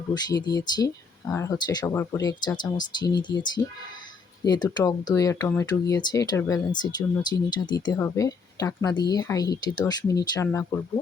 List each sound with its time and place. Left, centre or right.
0.1 s speech: centre